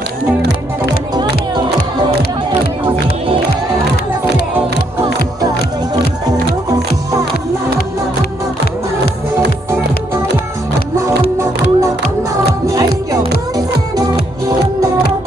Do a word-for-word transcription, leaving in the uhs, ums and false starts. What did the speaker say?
날 만나러 가는 길 왜 기다리는지. 갖고 싶어. 왜 따라보고 싶어. 엄마 엄마 엄마 엄마. 아이 웃겨. 이런.